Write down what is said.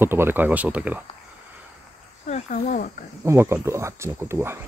言葉で会話しとったけど。そらさんはわかる。わかる、あっちの言葉。